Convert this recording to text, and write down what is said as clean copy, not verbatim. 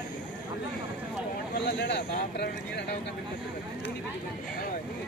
ᱦᱳᱭ᱾